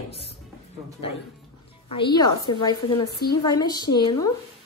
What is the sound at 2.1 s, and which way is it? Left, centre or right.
A woman's voice, centre.